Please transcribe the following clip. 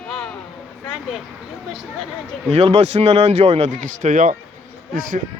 Aa, sen de yılbaşından önce. Yılbaşından önce oynadık işte ya. İşi.